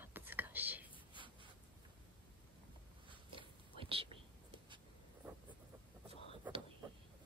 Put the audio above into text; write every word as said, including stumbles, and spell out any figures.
Natsukashi, which means fondly.